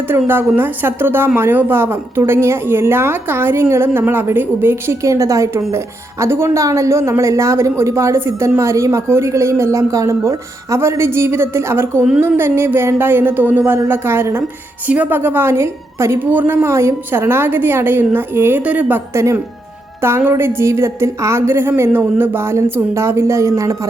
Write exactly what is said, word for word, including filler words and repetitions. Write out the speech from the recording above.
ഉണ്ടാകുന്ന ശത്രുതാ മനോഭാവം തുടങ്ങിയ എല്ലാ കാര്യങ്ങളും നമ്മൾ അവിടെ ഉപേക്ഷിക്കേണ്ടതായിട്ടുണ്ട്. അതുകൊണ്ടാണല്ലോ നമ്മളെല്ലാവരും ഒരുപാട് സിദ്ധന്മാരെയും അഘോരികളെയും എല്ലാം കാണുമ്പോൾ അവരുടെ ജീവിതത്തിൽ അവർക്ക് ഒന്നും തന്നെ വേണ്ട എന്ന് തോന്നുവാനുള്ള കാരണം, ശിവഭഗവാനിൽ പരിപൂർണമായും ശരണാഗതി അടയുന്ന ഏതൊരു ഭക്തനും താങ്കളുടെ ജീവിതത്തിൽ ആഗ്രഹം എന്ന ഒന്ന് ബാലൻസ് ഉണ്ടാവില്ല എന്നാണ് പറയുന്നത്.